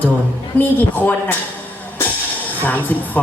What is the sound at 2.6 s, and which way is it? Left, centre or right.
Speech, left.